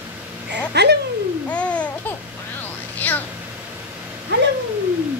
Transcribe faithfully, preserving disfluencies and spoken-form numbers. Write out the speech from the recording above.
Halum. Halum.